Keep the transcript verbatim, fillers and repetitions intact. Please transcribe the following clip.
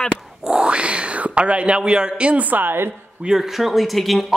All right, now we are inside. We are currently taking